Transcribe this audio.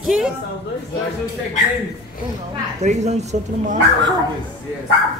Aqui? 3 anos de santo no máximo.